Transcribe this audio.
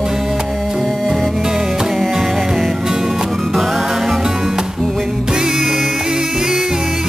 When we.